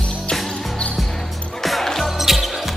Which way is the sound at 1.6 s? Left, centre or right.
Centre.